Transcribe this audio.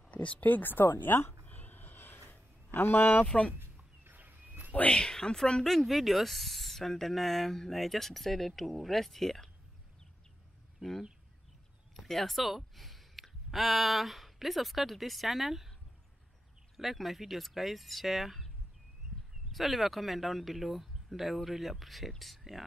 This pig stone, yeah. I'm from doing videos, and then I just decided to rest here. Yeah, so please subscribe to this channel, like my videos, guys, share, so leave a comment down below, and I will really appreciate. Yeah.